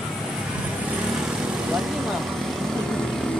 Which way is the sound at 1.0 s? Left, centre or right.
Centre.